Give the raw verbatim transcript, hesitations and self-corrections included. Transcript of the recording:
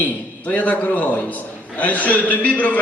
Ні, то я так ругаюсь. А що, тобі.